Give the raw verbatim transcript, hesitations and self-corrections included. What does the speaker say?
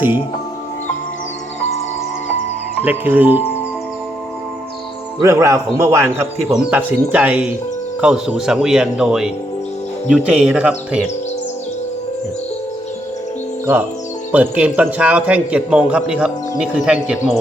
สี และคือ เรื่องราวของเมื่อวานครับที่ผมตัดสินใจเข้าสู่สังเวียนโดย ยู เจ นะครับเทรด ก็เปิดเกมตอนเช้าแท่งเจ็ดโมงครับนี่ครับ นี่คือแท่งเจ็ดโมง